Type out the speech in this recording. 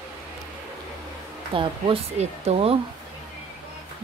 Tapos ito.